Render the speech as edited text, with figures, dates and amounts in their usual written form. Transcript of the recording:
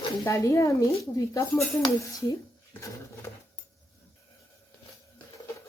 Dahlia আমি 2 cup মতো নিচ্ছি।